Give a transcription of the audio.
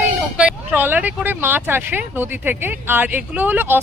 নৌকায় ট্রলারে করে মাছ আসে নদী থেকে, আর এগুলো হলো।